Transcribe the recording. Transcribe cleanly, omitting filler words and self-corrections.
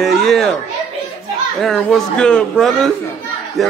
Yeah. Aaron, what's good, brother? Yeah.